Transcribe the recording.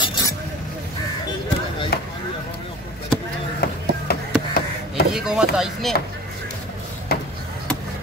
එළියේ කොහොමත් අයිස් නේ.